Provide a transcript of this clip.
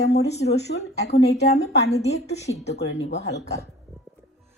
মরিচ, রসুন। এখন এটা আমি পানি দিয়ে একটু সিদ্ধ করে নিব হালকা।